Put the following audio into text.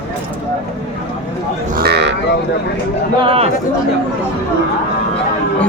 না।